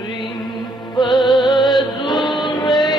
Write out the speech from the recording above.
Prin pădure.